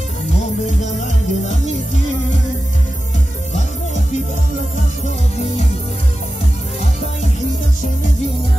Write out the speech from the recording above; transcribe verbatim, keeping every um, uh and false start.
כמו בגן עדן אמיתי, באת ופתאום לקחת אותי, את היחידה שמבינה.